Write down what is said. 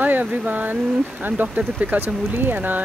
Hi everyone, I'm Dr. Deepika Chamoli and I